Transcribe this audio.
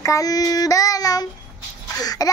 കന്ദനം.